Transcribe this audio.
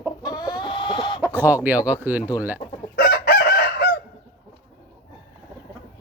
คอกเดียวก็คืนทุนแล้ว